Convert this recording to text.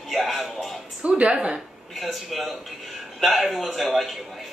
Yeah, I have a lot. Who doesn't? Because people don't, not everyone's gonna like your life.